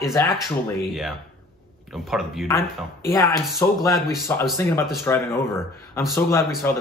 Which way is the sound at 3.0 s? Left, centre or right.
Centre.